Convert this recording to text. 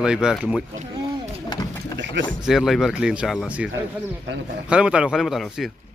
الله يبارك المهم. سير الله يبارك لي ان شاء الله. سير خليهم يطلعوا، خليهم يطلعوا، سير.